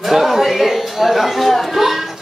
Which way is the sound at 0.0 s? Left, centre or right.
Centre.